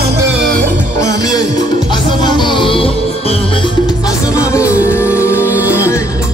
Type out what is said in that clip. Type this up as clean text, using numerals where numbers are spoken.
Mami, asɛm aba o, mami, asɛm aba o.